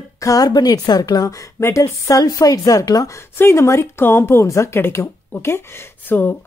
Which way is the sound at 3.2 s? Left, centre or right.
Left.